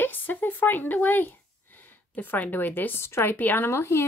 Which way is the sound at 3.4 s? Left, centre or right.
Left.